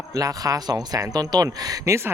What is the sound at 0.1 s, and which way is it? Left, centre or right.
Speech, right.